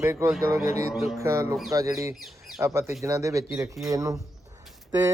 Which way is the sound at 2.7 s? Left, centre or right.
Centre.